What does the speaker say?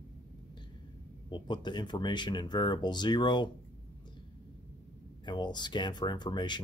We'll put the information in variable 0, and we'll scan for information.